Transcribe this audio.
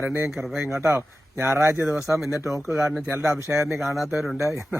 കരുണയും കൃപയും കേട്ടോ. ഞായറാഴ്ച ദിവസം ഇന്ന് ടോക്ക് കാരണം ചിലരുടെ അഭിഷേകം കാണാത്തവരുണ്ട്.